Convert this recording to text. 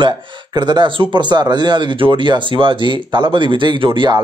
கிட்டத்தட்ட super star ரஜினிகாந்துக்கு ஜோடியா சிவாஜி, தளபதி விஜய்க்கு ஜோடியா.